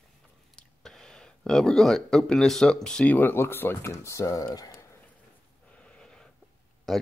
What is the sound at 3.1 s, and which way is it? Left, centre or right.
Speech, left.